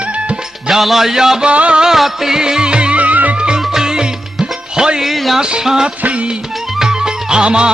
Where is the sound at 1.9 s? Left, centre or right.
Centre; by 3.4 s right.